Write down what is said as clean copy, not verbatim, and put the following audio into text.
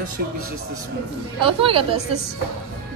Soup is just this smoothie. I like how I got this. This.